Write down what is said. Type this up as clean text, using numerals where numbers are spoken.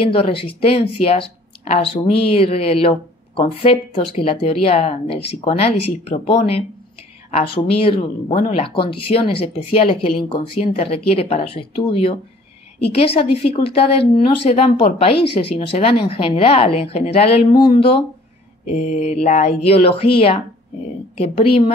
Resistencias a asumir los conceptos que la teoría del psicoanálisis propone, a asumir, bueno, las condiciones especiales que el inconsciente requiere para su estudio, y que esas dificultades no se dan por países, sino se dan en general. En general el mundo, la ideología que prima.